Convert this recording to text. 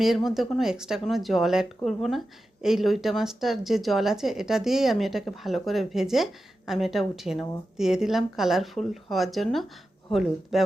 এর মধ্যে কোনো এক্সট্রা কোনো জল অ্যাড করব না। এই লইট্টা মাছটার যে জল আছে এটা দিয়েই আমি এটাকে ভালো করে ভেজে আমি এটা উঠিয়ে নেব। দিয়ে দিলাম কালারফুল হওয়ার জন্য হলুদ।